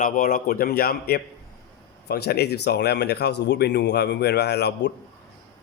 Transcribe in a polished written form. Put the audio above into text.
พอเรากดย้ำๆ F ฟังก์ชัน F12 แล้วมันจะเข้าสู่ boot menu ครับเพื่อนๆว่าให้เราบูต